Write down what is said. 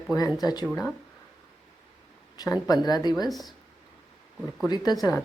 पोह्यांचा चिवडा छान 15 दिवस कुरकुरीतच राहतो.